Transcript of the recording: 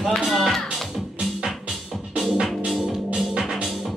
Tamam.